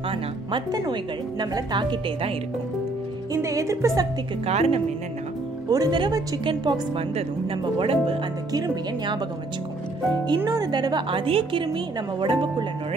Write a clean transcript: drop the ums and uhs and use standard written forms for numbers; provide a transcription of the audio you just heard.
ஆனா மற்ற நோய்கள் நம்மளை தாக்கிட்டே தான் இருக்கும். இந்த எதிர்ப்பு சக்திக்கு காரணம் என்னன்னா, ஒரு தடவை சிக்கன் பாக்ஸ் வந்ததும் நம்ம உடம்பு அந்த கிருமியை ஞாபகம் வச்சுக்கும். இன்னொரு தடவை அதே கிருமி நம்ம உடம்புக்குள்ள நுழையும்.